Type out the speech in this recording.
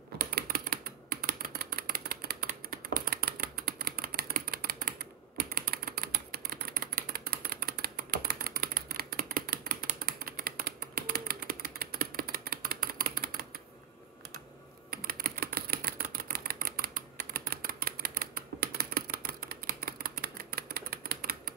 (no speech)